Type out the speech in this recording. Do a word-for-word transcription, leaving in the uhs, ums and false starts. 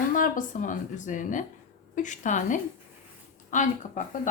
Onlar basamağının üzerine üç tane aynı kapakla.